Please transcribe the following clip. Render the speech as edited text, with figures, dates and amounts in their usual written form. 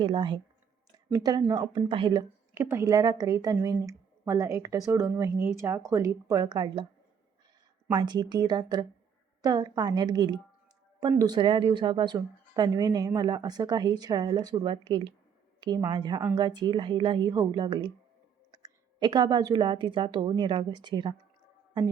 केला आहे. मित्रांनो, आपण पाहिलं की पहिल्या रात्री तन्वीने मला एकटं सोडून वहिनीच्या खोलीत पळ काढला. माझी ती रात्र तर पाण्यात गेली, पण दुसऱ्या दिवसापासून तन्वीने मला असं काही छळायला सुरुवात केली की माझ्या अंगाची लाही लाही होऊ लागली. एका बाजूला तिचा तो निरागस चेहरा आणि.